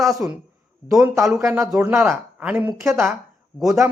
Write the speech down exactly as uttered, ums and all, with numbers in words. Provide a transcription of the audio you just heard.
असून दोन तालुक्यांना जोडणारा आणि मुख्यतः गोदाम.